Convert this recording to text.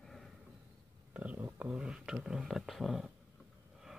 Terukur 24 volt.